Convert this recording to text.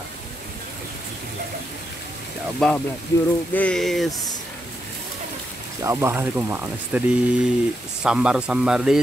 Si Abah belah juru, guys. Si Abah kumaha geus tadi sambar-sambar deui.